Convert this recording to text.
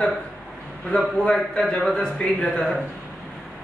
तक मतलब पूरा इतना ज़बरदस्त पेन रहता था।